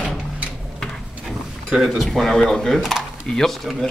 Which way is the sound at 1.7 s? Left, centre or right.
Centre.